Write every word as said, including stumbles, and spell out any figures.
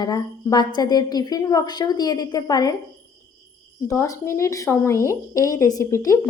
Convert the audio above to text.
বাচ্চাদের টিফিন বক্সেও দিয়ে দিতে পারেন। দশ মিনিট সময়ে এই রেসিপিটি।